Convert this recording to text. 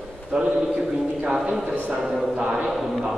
Tra le reliquie qui indicate è interessante notare in basso.